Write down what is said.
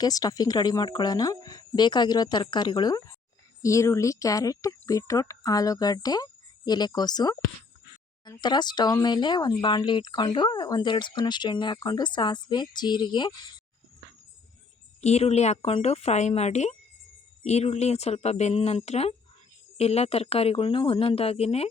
Stuffing ready ಮಾಡ್ಕೊಳ್ಳೋಣ. ಬೇಕಾಗಿರೋ ತರಕಾರಿಗಳು: ಈರುಳ್ಳಿ, ಕ್ಯಾರೆಟ್, ಬೀಟ್ರೂಟ್, ಆಲೂಗಡ್ಡೆ, ಎಲೆಕೋಸು. ನಂತರ ಸ್ಟವ್ ಮೇಲೆ ಒಂದು ಬಾಣಲಿ ಇಟ್ಕೊಂಡು ಒಂದೆರಡು ಸ್ಪೂನಷ್ಟು ಎಣ್ಣೆ ಹಾಕ್ಕೊಂಡು ಸಾಸಿವೆ, ಜೀರಿಗೆ, ಈರುಳ್ಳಿ ಹಾಕ್ಕೊಂಡು ಫ್ರೈ ಮಾಡಿ. ಈರುಳ್ಳಿ ಸ್ವಲ್ಪ ಬೆಂದ ನಂತರ ಎಲ್ಲ ತರಕಾರಿಗಳ್ನು ಒಂದೊಂದಾಗಿಯೇ.